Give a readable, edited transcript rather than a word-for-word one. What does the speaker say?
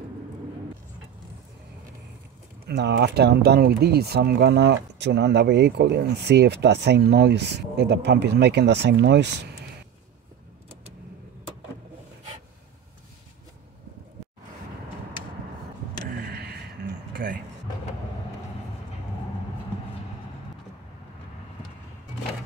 Now after I'm done with this, I'm gonna turn on the vehicle and see if the same noise, if the pump is making the same noise. Okay.